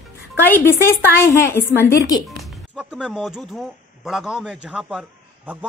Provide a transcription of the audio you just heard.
कई विशेषताएं हैं इस मंदिर की। इस वक्त मैं मौजूद हूँ बड़ागांव में, जहां पर भगवान।